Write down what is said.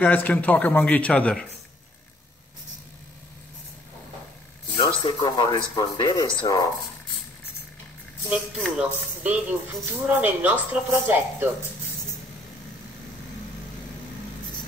Guys can talk among each other. No sé cómo responder eso. Nettuno, vedi un futuro nel nostro progetto.